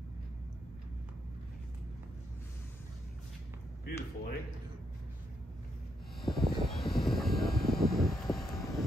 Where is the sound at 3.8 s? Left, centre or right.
Left.